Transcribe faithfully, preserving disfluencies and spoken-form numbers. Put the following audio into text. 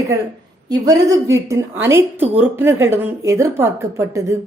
இவரது வீட்டின் அனைத்து உறுப்பினர்களிடமும் எதிர்பார்க்கப்பட்டது.